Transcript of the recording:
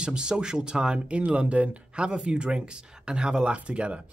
Some social time in London, have a few drinks and have a laugh together.